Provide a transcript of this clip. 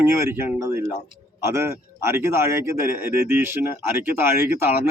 മരിക്കേണ്ടതില്ല. അത് അരയ്ക്ക് താഴേക്ക് രതീഷിന് അരയ്ക്ക് താഴേക്ക് തളർന്ന്.